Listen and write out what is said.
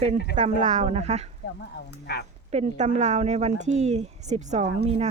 เป็นตำลาวนะคะ เจ้ามาเอา ครับ เป็นตำลาวในวันที่ 12 มีนา